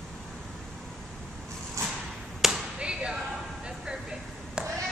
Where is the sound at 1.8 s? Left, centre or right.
Right.